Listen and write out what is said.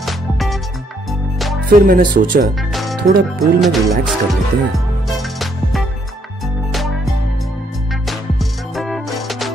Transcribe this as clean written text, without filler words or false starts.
फिर मैंने सोचा थोड़ा पूल में रिलैक्स कर लेते हैं।